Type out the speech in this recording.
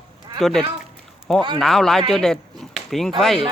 จนเด็ด โหหนาวหลายจนเด็ดผิงไฟ